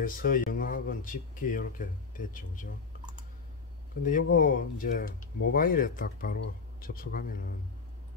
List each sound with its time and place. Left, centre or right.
0.0 s speech: left
4.0 s speech: left